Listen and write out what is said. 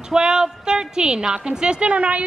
12, 13, not consistent or not